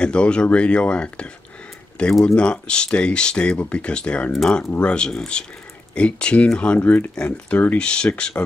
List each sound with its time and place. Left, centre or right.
0.0 s speech: centre
4.3 s speech: centre
4.7 s speech: centre